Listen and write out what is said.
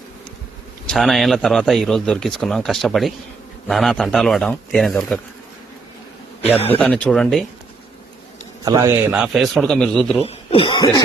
చాలా ఏళ్ళ తర్వాత ఈ రోజు దొరికించుకున్నాం. కష్టపడి నానా తంటాలు పడ్డాం తేనె దొరకక. ఈ అద్భుతాన్ని చూడండి. అలాగే నా ఫేస్ కూడా మీరు చూద్దరు.